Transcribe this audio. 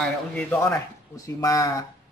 Này nó cũng ghi rõ này, Oshima.